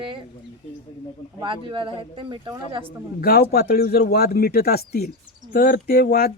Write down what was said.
वादविवाद आहेत ते मिटवणं जास्त महत्त्वाचं. गाव पातळीवर जर वाद मिटत असतील तर ते वाद.